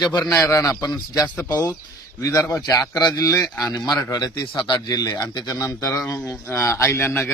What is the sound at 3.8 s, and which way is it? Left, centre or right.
Speech, left.